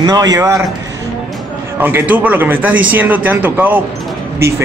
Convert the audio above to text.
No llevar. Aunque tú, por lo que me estás diciendo, te han tocado diferentes.